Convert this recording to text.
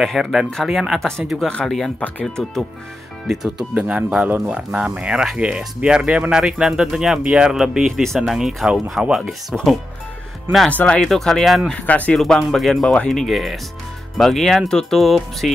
Leher dan kalian atasnya juga kalian pakai tutup, ditutup dengan balon warna merah guys, biar dia menarik dan tentunya biar lebih disenangi kaum hawa guys. Wow. Nah, setelah itu kalian kasih lubang bagian bawah ini guys, bagian tutup si